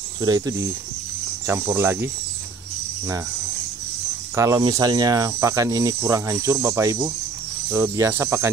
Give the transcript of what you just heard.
Sudah itu dicampur lagi. Nah, kalau misalnya pakan ini kurang hancur Bapak Ibu, biasa pakan.